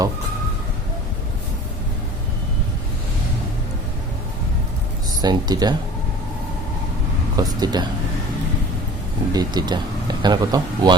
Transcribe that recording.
Sin theta cos theta d theta, এখানে কত? 1।